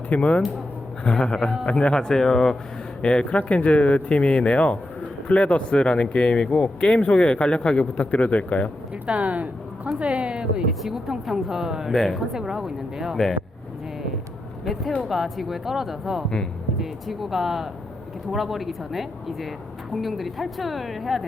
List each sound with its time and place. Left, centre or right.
0.1 s speech: left
9.0 s a woman's voice: right; by 11.9 s centre
11.9 s a woman's voice: centre
12.3 s a woman's voice: centre
14.6 s a woman's voice: centre